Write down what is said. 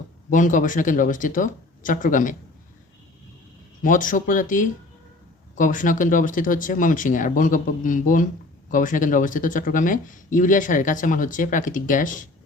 বন গবেষণা কেন্দ্র অবস্থিত চট্টগ্রামে। মৎস্য প্রজাতি গবেষণা কেন্দ্র অবস্থিত হচ্ছে ময়মনসিংহে, আর বন গবেষণা কেন্দ্র অবস্থিত চট্টগ্রামে। ইউরিয়া সারের কাঁচামাল হচ্ছে প্রাকৃতিক গ্যাস।